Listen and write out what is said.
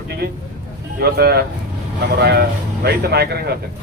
ಇವತ್ತ ನಮ್ಮ ರೈತ ನಾಯಕರಿಗೆ ಹೇಳ್ತೇನೆ.